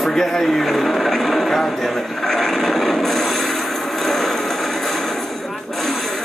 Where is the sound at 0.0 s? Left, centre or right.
Centre.